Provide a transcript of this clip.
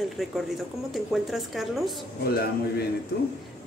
El recorrido. ¿Cómo te encuentras, Carlos? Hola, muy bien. ¿Y tú?